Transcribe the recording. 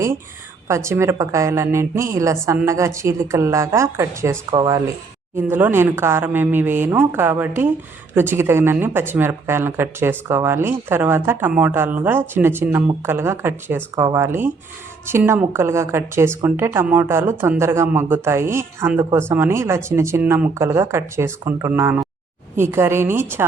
పచ్చిమిరపకాయలన్నింటినీ ఇలా సన్నగా చీలికల్లాగా కట్ చేసుకోవాలి. ఇందులో నేను కారం ఏమీ వేయను కాబట్టి రుచికి తగినన్ని పచ్చిమిరపకాయలను కట్ చేసుకోవాలి. తర్వాత టమోటాలను కూడా చిన్న చిన్న ముక్కలుగా కట్ చేసుకోవాలి. చిన్న ముక్కలుగా కట్ చేసుకుంటే టమోటాలు తొందరగా మగ్గుతాయి. అందుకోసమని ఇలా చిన్న చిన్న ముక్కలుగా కట్ చేసుకుంటున్నాను. ఈ కర్రీని.